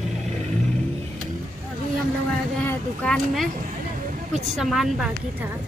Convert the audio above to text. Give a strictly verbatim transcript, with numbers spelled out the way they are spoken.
अभी हम लोग आ गए हैं दुकान में, कुछ सामान बाकी था।